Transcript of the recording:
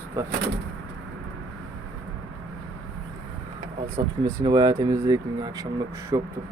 Dostlar. Alsat kümesini bayağı temizledik. Bugün akşam da kuş yoktu.